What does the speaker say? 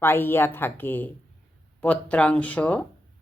পাইয়া থাকে। পত্রাংশ।